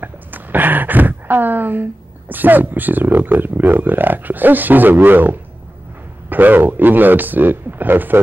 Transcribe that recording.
She's a real good actress. She's a real pro, even though it's her first.